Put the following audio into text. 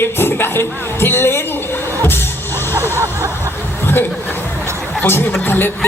ที่ไหน ที่ลิ้น มึงนี่มันทะเล